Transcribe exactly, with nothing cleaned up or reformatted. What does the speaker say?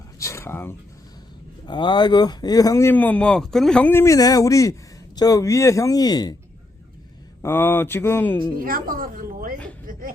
참. 아이고, 이 형님 뭐, 뭐, 그럼 형님이네. 우리 저 위에 형이, 어, 지금. 네가 먹어서 뭘?